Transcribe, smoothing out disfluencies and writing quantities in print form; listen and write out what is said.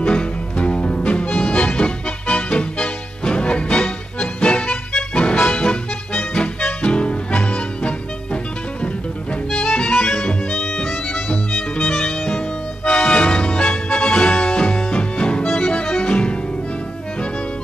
(no speech)